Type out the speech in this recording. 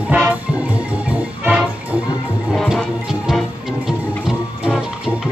(no speech)